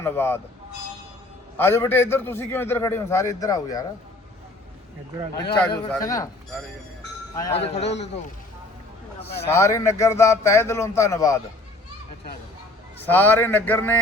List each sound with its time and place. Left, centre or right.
0.0 s a man's voice: centre
1.5 s a man's voice: centre
5.5 s a man's voice: centre
7.3 s a man's voice: centre
9.5 s a man's voice: centre
13.1 s speech: centre